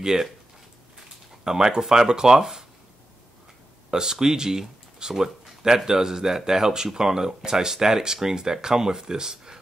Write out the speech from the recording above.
Get a microfiber cloth, a squeegee. So what that does is that helps you put on the anti-static screens that come with this.